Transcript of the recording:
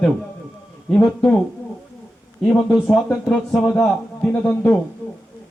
ಇವತ್ತು ಈ ಒಂದು ಸ್ವಾತಂತ್ರ್ಯೋತ್ಸವದ ದಿನದಂದು.